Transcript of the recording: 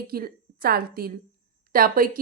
देखील चालतील. त्यापैकी.